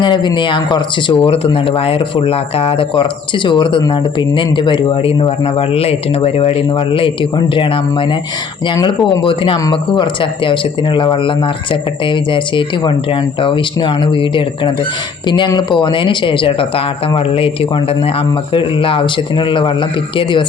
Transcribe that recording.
അങ്ങനെ പിന്നെ ഞാൻ കുറച്ച് ചോറ് തിന്നാണ്ട്, വയറ് ഫുള്ളാക്കാതെ കുറച്ച് ചോറ് തിന്നാണ്ട് പിന്നെ എന്റെ പരിപാടി എന്ന് പറഞ്ഞാൽ വെള്ളം ഏറ്റുന്ന പരിപാടി എന്ന് വെള്ളം ഏറ്റി കൊണ്ടുവരികയാണ് അമ്മനെ. ഞങ്ങൾ പോകുമ്പോഴത്തേന് അമ്മക്ക് കുറച്ച് അത്യാവശ്യത്തിനുള്ള വെള്ളം നിറച്ചക്കട്ടെ വിചാരിച്ച് ഏറ്റി കൊണ്ടുവരികയാണ് കേട്ടോ. വിഷ്ണുവാണ് വീഡിയോ എടുക്കണത്. പിന്നെ ഞങ്ങൾ പോകുന്നതിന് ശേഷം കേട്ടോ താട്ടം വെള്ളം ഏറ്റി കൊണ്ടുവന്ന് അമ്മക്ക് ഉള്ള ആവശ്യത്തിനുള്ള വെള്ളം പിറ്റേ ദിവസം.